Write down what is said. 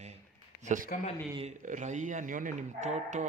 But kama ni raia nione ni mtoto.